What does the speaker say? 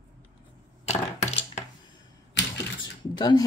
Goed, dan